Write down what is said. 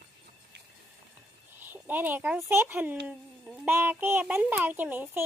Đây nè, con xếp hình ba cái bánh bao cho mẹ xem.